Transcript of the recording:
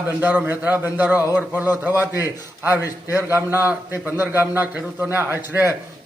બંધારો, મેથળા બંધારો overflow થવાથી આ 13 ગામના થી 15 ગામના ખેડૂતોને આશરે